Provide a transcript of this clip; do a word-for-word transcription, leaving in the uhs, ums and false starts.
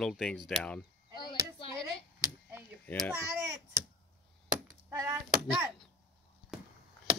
Things down. And then you just hit it and you Yeah. flat it. Ta-da, done.